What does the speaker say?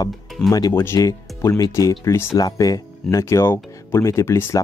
Mande Bondye pou l mete plis lapè nan kè w, pou l mete plis lapè.